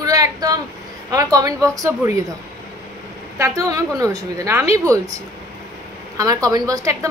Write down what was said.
পুরো একদম আমার কমেন্ট বক্সও ভরিয়ে দাও, তাতেও আমার কোনো অসুবিধা না। আমি বলছি আমার কমেন্ট বক্সটা একদম।